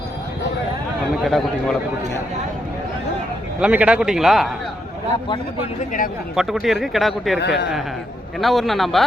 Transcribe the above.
எல்லாமே கெடா குட்டிங்க, வளர்ப்பு குட்டிங்க. எல்லாமே கெடா குட்டிங்களா? பொட்டை குட்டி இருக்குது, கெடா குட்டி இருக்குது. என்ன ஊர்ண்ணா நம்ம?